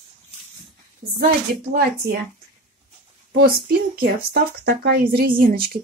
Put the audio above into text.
Сзади платье по спинке вставка такая из резиночки.